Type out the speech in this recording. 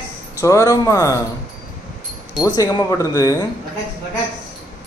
சோறம்மா ஊசி எங்கம்மா போட்டிருந்து?